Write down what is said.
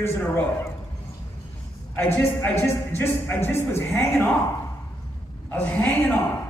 In a row. I just was hanging on. I was hanging on.